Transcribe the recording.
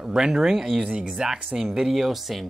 Rendering, I use the exact same video, same